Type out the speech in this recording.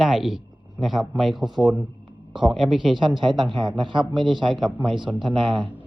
ได้อีกนะครับ ไมโครโฟนของแอปพลิเคชันใช้ต่างหากนะครับ ไม่ได้ใช้กับไมค์สนทนา